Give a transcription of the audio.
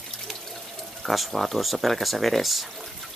Kasvaa tuossa pelkässä vedessä.